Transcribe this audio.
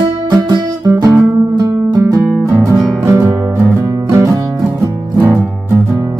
(no speech)